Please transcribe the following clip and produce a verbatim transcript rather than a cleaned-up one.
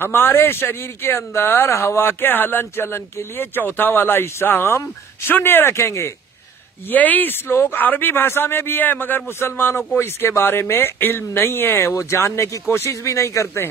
हमारे शरीर के अंदर हवा के हलन चलन के लिए चौथा वाला हिस्सा हम शून्य रखेंगे। यही श्लोक अरबी भाषा में भी है, मगर मुसलमानों को इसके बारे में इल्म नहीं है, वो जानने की कोशिश भी नहीं करते हैं।